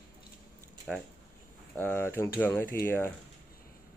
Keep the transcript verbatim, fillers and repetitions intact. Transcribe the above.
Đấy. À, thường thường ấy thì.